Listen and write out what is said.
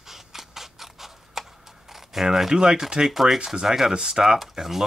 And I do like to take breaks because I got to stop and look.